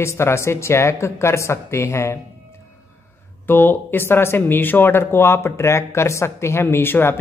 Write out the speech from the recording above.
इस तरह से चेक कर सकते हैं। तो इस तरह से मीशो ऑर्डर को आप ट्रैक कर सकते हैं मीशो।